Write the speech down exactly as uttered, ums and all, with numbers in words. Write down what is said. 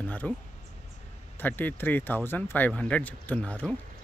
Thirty three thousand five hundred చెప్తున్నారు.